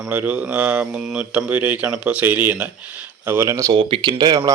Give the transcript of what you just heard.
നമ്മളൊരു 350 രൂപയ്ക്കാണ് ഇപ്പോൾ സെയിൽ ചെയ്യുന്നത്. അതുപോലെ തന്നെ സോപ്പിക്കിന്റെ നമ്മൾ